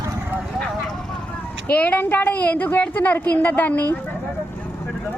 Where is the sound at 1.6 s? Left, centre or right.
Left.